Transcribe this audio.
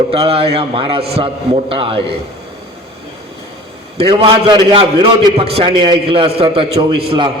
घोटाळा ह्या महाराष्ट्रात मोठा आहे. तेव्हा जर ह्या विरोधी पक्षाने ऐकलं असतं तर 24ला.